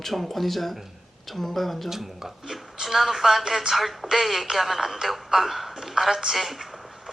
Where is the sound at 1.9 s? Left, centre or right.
Centre.